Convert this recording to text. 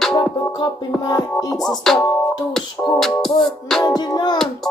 Prapë kapi me icën sta tu shku për në Gjilan.